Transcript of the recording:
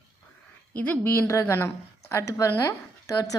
இது பீன்ற கணம். அடுத்து பாருங்கள், தேர்ட்.